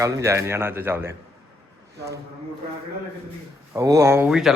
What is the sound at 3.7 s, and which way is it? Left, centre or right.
Speech, centre.